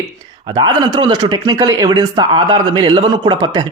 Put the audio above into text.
ಅದಾದ ನಂತರ ಒಂದಷ್ಟು ಟೆಕ್ನಿಕಲ್ ಎವಿಡೆನ್ಸ್ನ ಆಧಾರದ ಮೇಲೆ ಎಲ್ಲವನ್ನೂ ಕೂಡ ಪತ್ತೆ.